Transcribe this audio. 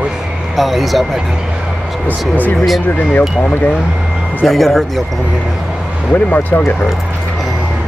He's out right now. So we'll see Was he re-injured in the Oklahoma game? Yeah, he got hurt in the Oklahoma game. Yeah. When did Martell get hurt?